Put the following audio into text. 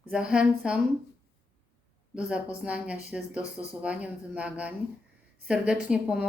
Zachęcam do zapoznania się z dostosowaniem wymagań. Serdecznie pomogę.